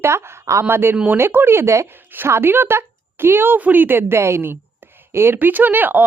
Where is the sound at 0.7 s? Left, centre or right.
Right.